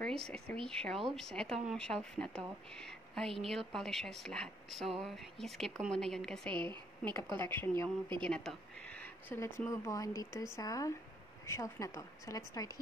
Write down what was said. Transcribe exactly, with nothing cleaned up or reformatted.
First three shelves. Itong shelf na to ay nail polishes lahat. So, i-skip ko muna yun kasi makeup collection yung video na to. So, let's move on dito sa shelf na to. So, let's start.